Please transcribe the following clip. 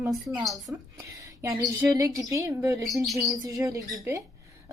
Lazım. Yani jöle gibi, böyle bildiğiniz jöle gibi.